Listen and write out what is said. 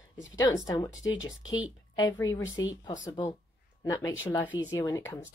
is if you don't understand what to do, just keep every receipt possible, and that makes your life easier when it comes